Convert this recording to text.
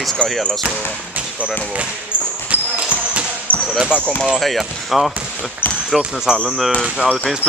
Friska och hela så ska det nog gå. Så det är bara att komma och heja. Ja, Råssnäshallen, ja, det finns.